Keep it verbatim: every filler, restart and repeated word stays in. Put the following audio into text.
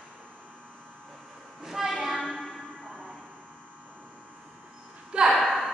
Tie down. Five. Go.